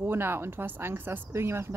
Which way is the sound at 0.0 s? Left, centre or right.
Right.